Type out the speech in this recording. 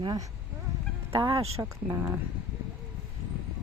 На пташок, на.